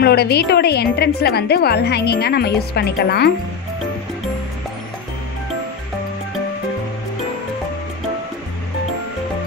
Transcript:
நம்மளோட வீட்டோட என்ட்ரன்ஸில் வந்து வால் ஹேங்கிங்காக நம்ம யூஸ் பண்ணிக்கலாம்.